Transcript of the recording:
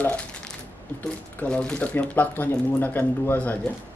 Untuk kalau kita punya plug tu hanya menggunakan dua saja.